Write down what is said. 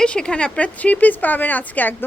সেখানে আপনারা three piece পাবেন আজকে একদম।